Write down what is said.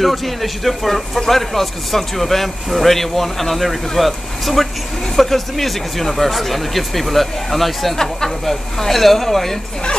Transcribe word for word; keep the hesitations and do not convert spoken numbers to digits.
R T E Initiative for, for right across, because it's on two F M, Radio one and on Lyric as well. So we're, because the music is universal and it gives people a, a nice sense of what we're about. Hi. Hello, how are you?